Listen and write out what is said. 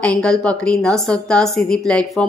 Angle પકડી ન શકતા સીધી પ્લેટફોર્મ.